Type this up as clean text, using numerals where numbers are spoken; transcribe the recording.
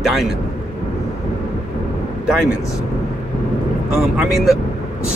Diamond. Diamonds. I mean, the